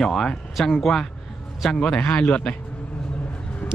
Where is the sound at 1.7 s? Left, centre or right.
Centre.